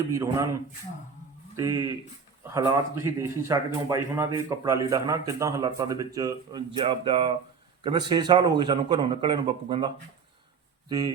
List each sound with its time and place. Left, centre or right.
0.1 s a man's voice: centre